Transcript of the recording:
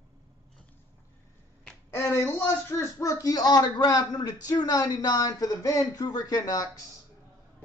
And a lustrous rookie autograph, number to 299 for the Vancouver Canucks,